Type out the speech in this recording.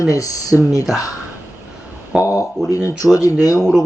냈습니다. 우리는 주어진 내용으로.